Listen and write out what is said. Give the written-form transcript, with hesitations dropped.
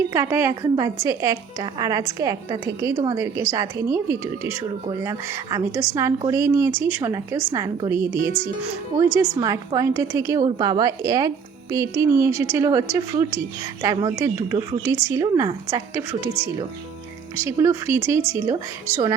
কাটায় এখন বাজছে 1টা, আর আজকে 1টা থেকেই তোমাদেরকে সাথে নিয়ে ভিডিওটি শুরু করলাম। আমি তো স্নান করেই নিয়েছি, সোনাকেও স্নান করিয়ে দিয়েছি। ওই যে স্মার্ট পয়েন্টে থেকে ওর বাবা এক পেটি নিয়ে এসেছিলো হচ্ছে ফ্রুটি, তার মধ্যে দুটো ফ্রুটি ছিল না, চারটে ফ্রুটি ছিল, সেগুলো ফ্রিজেই ছিল। সোনা।